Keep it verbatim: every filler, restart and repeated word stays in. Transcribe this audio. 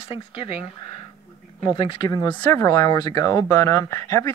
Thanksgiving. Well, Thanksgiving was several hours ago, but, um, happy